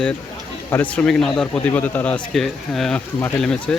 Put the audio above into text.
পারিশ্রমিক না দেওয়ার প্রতিবাদে তারা আজকে মাঠে নেমেছে।